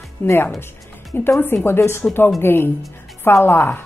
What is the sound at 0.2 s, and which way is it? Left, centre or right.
Speech, left.